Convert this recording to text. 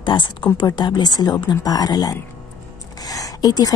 At komportable sa loob ng paaralan. 85.